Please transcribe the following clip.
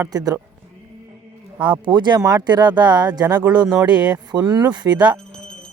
ಮಾಡ್ತಿದ್ರು. ಆ ಪೂಜೆ ಮಾಡ್ತಿರೋದ ಜನಗಳು ನೋಡಿ ಫುಲ್ ಫಿದಾ.